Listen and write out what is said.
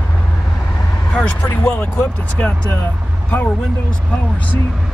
Car's pretty well equipped. It's got power windows, power seat.